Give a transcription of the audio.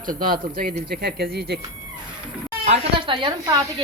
Dağıtılacak, edilecek, herkes yiyecek. Arkadaşlar yarım saati.